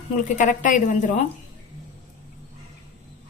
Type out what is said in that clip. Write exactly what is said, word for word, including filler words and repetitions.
உங்களுக்கு கரெக்டாக இது வந்துடும்.